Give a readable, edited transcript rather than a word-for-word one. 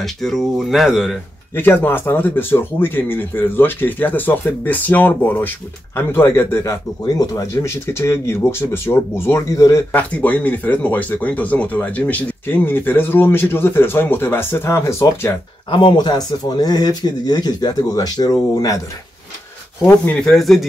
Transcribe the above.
رو نداره. یکی از محسنات بسیار خوبی که مینی فرز داشت کیفیت ساخت بسیار بالاش بود. همینطور اگر دقت بکنید متوجه می‌شید که چه گیربکس بسیار بزرگی داره. وقتی با این مینی فرز مقایسه کنید تازه متوجه می‌شید که این مینی فرز رو می‌شه جزو فرزهای متوسط هم حساب کرد، اما متاسفانه حیف که دیگه کیفیت گذشته رو نداره. خب مینی فرز.